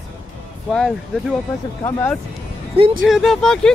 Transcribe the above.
While the two of us have come out into the fucking